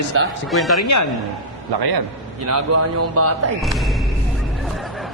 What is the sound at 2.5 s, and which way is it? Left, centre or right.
Speech, right.